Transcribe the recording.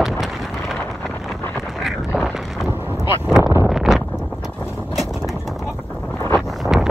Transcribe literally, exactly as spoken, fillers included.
Come on.